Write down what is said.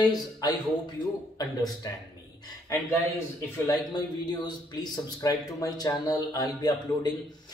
Guys, I hope you understand me. And guys, if you like my videos, please subscribe to my channel. I'll be uploading